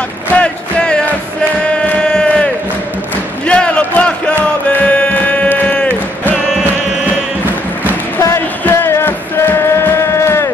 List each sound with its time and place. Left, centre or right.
0.3 s a sound: centre
4.6 s music: centre
8.6 s music: left